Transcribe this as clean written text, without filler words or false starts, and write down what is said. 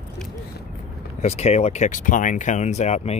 As Kayla kicks pine cones at me.